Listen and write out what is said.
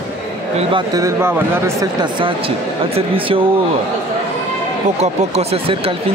El bate del Baba, la receta Sachi, al servicio Hugo. Poco a poco se acerca al final.